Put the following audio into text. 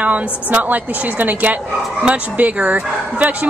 It's not likely she's going to get much bigger. In fact, she